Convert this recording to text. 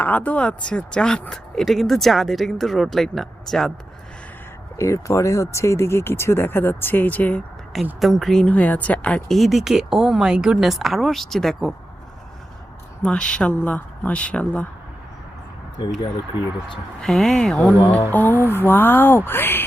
চাঁদও আছে, চাঁদ। এটা কিন্তু চাঁদ, এটা কিন্তু রোড লাইট না, চাঁদ। এরপরে হচ্ছে এইদিকে কিছু দেখা যাচ্ছে, এই যে একদম গ্রিন হয়ে আছে। আর এইদিকে ও my goodness, আরো আসছে দেখো, মাশাল্লাহ মাশাল্লাহ। এদিকে আরো ক্রিয়েট হচ্ছে। হ্যাঁ, ও ওয়াও।